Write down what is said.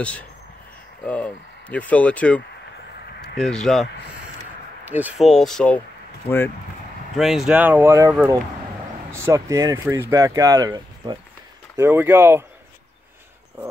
Your Fillatube is full, so when it drains down or whatever, it'll suck the antifreeze back out of it. But there we go.